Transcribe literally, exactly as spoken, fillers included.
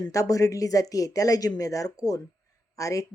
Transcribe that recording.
जनता भरडली जातीये, त्याला जिम्मेदार कोण? अरे.